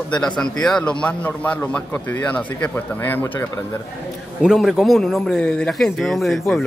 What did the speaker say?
De la santidad, lo más normal, lo más cotidiano, así que pues también hay mucho que aprender. Un hombre común, un hombre de la gente, un hombre del pueblo.